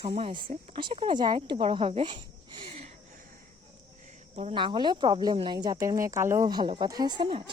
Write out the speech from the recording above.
সময় আছে, আশা করা যায় একটু বড় হবে। বড় না হলেও প্রবলেম নাই, জাতের মেয়ে কালো ভালো, কথা আছে না।